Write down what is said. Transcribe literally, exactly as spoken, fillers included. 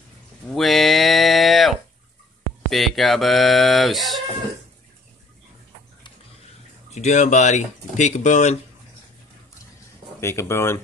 Well, peekaboos. What you doing, buddy? You peekabooing? Peekabooing.